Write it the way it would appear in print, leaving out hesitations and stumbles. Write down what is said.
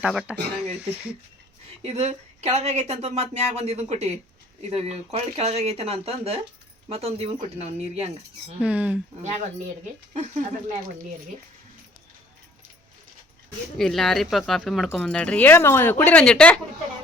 But. ಹಂಗೈತಿ ಇದು. ಕೆಳಗಾಗೈತೆ ಅಂತ ಮತ್ತೆ ಮ್ಯಾಗ ಒಂದು ಇದನ್ ಕೊಟ್ಟಿ. ಇದು ಕೊಳ್ಳ ಕೆಳಗಾಗೈತೆನ ಅಂತಂದು ಮತ್ತೊಂದು ಇವನ್ ಕೊಟ್ಟಿ ನಾವು ನೀರಿಗೆ ಹಂಗ. ಮ್ಯಾಗ ಒಂದು ನೀರಿಗೆ, ಅದ್ರ ಮ್ಯಾಗ ಒಂದು ನೀರಿಗೆ. ಇಲ್ಲ ರೀಪ, ಕಾಫಿ ಮಾಡ್ಕೊಂಬಂದಾಳ್ರಿ. ಹೇಳಮ್ಮ, ಕುಡೀರಿ ಒಂದಿಟ್ಟೆ.